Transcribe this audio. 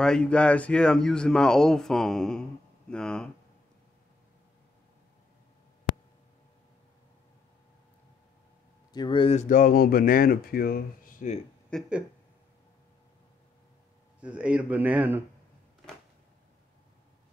All right, you guys, here I'm using my old phone now. Get rid of this doggone banana peel. Shit. Just ate a banana.